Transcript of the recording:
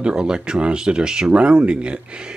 Other electrons that are surrounding it.